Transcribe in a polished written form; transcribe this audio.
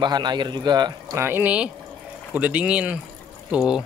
Bahan air juga. Nah, ini udah dingin tuh.